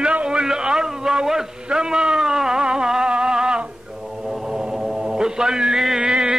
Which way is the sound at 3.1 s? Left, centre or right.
Right.